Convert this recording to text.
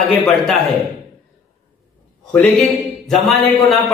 आगे बढ़ता है, लेकिन जमाने को ना।